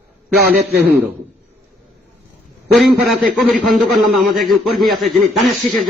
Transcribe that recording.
প্রিয় নেতৃবৃন্দ, করিমপাড়াতে কবির খন্দকার নামে আমাদের একজন কর্মী আছে, যিনি ধানের শীষের।